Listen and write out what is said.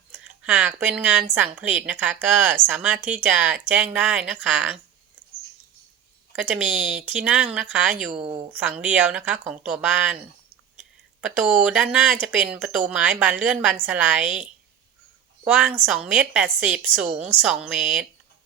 หากเป็นงานสั่งผลิตนะคะ ก็สามารถที่จะแจ้งได้นะคะ ก็จะมีที่นั่งนะคะอยู่ฝั่งเดียวนะคะของตัวบ้าน ประตูด้านหน้าจะเป็นประตูไม้บานเลื่อนบานสไลด์ กว้าง2เมตร80 สูง 2 เมตร